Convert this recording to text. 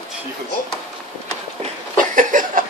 이거지.